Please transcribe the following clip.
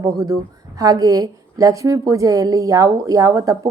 ಬಹುದು. ಹಾಗೆಯೇ ಲಕ್ಷ್ಮೀ ಪೂಜೆಯಲ್ಲಿ ಯಾವ ಯಾವ ತಪ್ಪು.